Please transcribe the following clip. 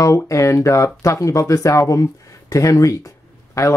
And talking about this album to Henrique. I love.